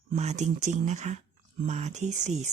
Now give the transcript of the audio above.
มาจริงๆนะคะ มาที่